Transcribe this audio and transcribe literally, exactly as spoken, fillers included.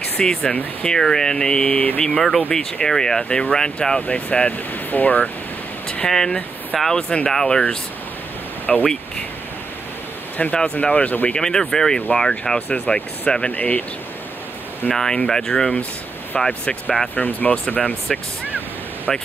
Season here in the, the Myrtle Beach area, they rent out, they said, for ten thousand dollars a week. ten thousand dollars a week. I mean, they're very large houses, like seven, eight, nine bedrooms, five, six bathrooms, most of them, six, like.